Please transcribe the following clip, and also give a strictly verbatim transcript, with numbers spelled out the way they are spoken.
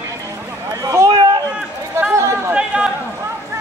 Voor je!